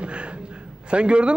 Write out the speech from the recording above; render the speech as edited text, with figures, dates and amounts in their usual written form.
Sen gördün.